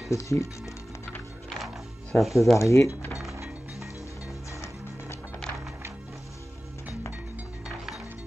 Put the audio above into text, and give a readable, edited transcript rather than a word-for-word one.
Ceci, c'est un peu varié.